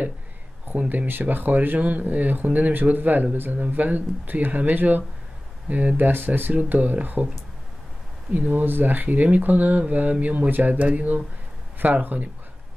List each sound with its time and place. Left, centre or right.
0.7 s speech: right
8.3 s speech: right